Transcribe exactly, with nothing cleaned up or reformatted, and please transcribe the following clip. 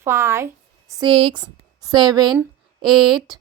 Five, six, seven, eight.